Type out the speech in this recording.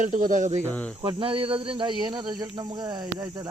Result ಗೊತ್ತಾಗೋದು ಈಗ. ಕೊಡ್ನಾರಿ ಇರೋದ್ರಿಂದ ಏನೋ ರಿಸಲ್ಟ್ ನಮ್ಗೆ ಇದಾಯ್ತಲ್ಲ.